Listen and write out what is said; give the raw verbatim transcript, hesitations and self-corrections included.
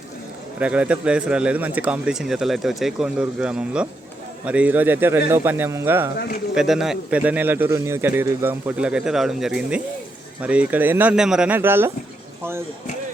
మరి అక్కడైతే ప్లేస్ రాలేదు. మంచి కాంపిటీషన్ జతలు అయితే వచ్చాయి కొండూరు గ్రామంలో. మరి ఈరోజు అయితే రెండో పందెంగా పెద్ద పెద్ద నేలటూరు న్యూ కేటగిరీ విభాగం పోటీలకు అయితే రావడం జరిగింది. మరి ఇక్కడ ఎన్నో నెంబర్ అన్న డ్రాలో?